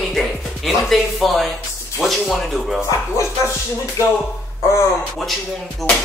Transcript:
Anything fun. What you want to do, bro? What's that shit we go? What you want to do?